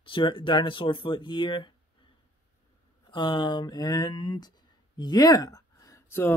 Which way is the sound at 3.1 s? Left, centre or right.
Left.